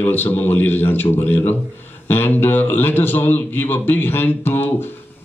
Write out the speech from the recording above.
लेभलसम्म म लिएर जान्छु भनेर। And let us all give a big hand to.